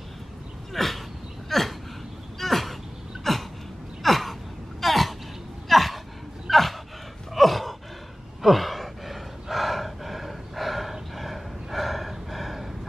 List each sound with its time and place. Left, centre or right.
0.7 s a sound: centre
4.0 s gasp: centre
5.7 s a sound: centre
6.5 s dog: centre
7.3 s sigh: centre
8.4 s gasp: centre